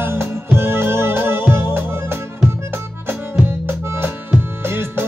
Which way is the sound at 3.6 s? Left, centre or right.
Right.